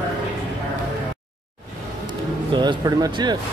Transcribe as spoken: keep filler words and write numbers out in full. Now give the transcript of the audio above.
So that's pretty much it.